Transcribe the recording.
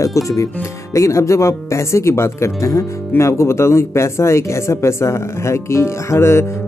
कुछ भी। लेकिन अब जब आप पैसे की बात करते हैं तो मैं आपको बता दूं कि पैसा एक ऐसा पैसा है कि हर